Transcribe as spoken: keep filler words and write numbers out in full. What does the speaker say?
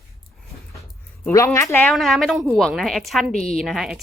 หนูลองงัดแล้วนะคะ ไม่ต้องห่วงนะคะ action ดีนะคะ